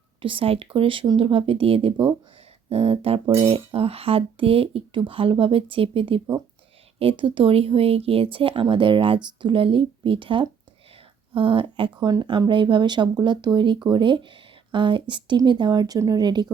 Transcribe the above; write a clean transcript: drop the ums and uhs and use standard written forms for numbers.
একটু সাইড করে সুন্দরভাবে দিয়ে দেব। তারপরে হাত দিয়ে একটু ভালোভাবে চেপে দিব। এই তো তৈরি হয়ে গিয়েছে আমাদের রাজদুলালি পিঠা। এখন আমরা এইভাবে সবগুলো তৈরি করে স্টিমে দেওয়ার জন্য রেডি।